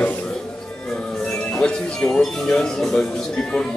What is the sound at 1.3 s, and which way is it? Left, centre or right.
Speech, centre.